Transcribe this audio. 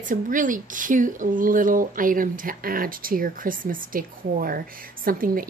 It's a really cute little item to add to your Christmas decor, something that